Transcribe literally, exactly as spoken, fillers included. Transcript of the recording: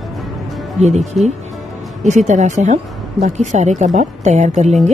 ये देखिए, इसी तरह से हम बाकी सारे कबाब तैयार कर लेंगे।